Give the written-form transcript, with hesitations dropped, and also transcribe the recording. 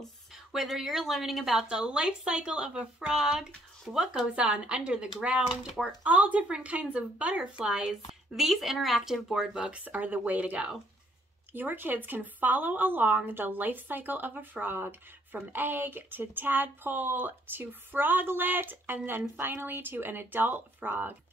Whether you're learning about the life cycle of a frog, what goes on under the ground, or all different kinds of butterflies, these interactive board books are the way to go. Your kids can follow along the life cycle of a frog from egg to tadpole to froglet, and then finally to an adult frog.